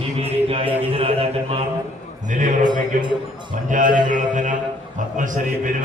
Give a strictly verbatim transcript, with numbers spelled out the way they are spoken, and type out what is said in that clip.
ശീവേലിക്കായി ഗജരാജാക്കന്മാർ നിലയുറപ്പിക്കും. പഞ്ചാരി മേളത്തിന് പത്മശ്രീ പെരുമ.